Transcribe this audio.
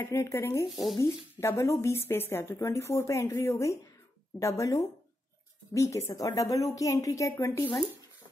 करेंगे OB OOB space के साथ। तो 24 पे एंट्री हो गई OOB के साथ, और OO की एंट्री क्या है 21।